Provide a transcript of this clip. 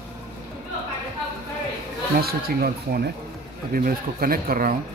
ना switching on phone है, अभी मैं उसको कनेक्ट कर रहा हूँ।